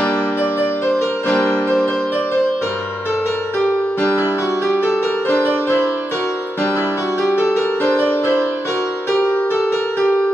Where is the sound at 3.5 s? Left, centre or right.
Centre.